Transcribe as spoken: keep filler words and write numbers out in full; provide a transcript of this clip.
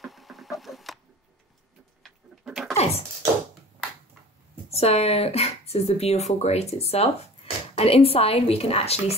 Nice. So this is the beautiful grate itself. And inside we can actually